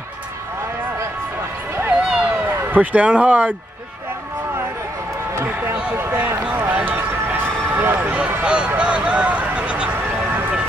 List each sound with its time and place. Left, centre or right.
1.9 s a sound: centre
2.3 s speech: right
5.5 s speech: right
6.7 s a sound: right
8.5 s speech: centre
10.0 s vehicle: right